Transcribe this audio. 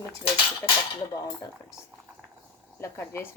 మిర్చి వేసుకుంటే పప్పులో బాగుంటుంది ఫ్రెండ్స్. ఇలా కట్ చేసి.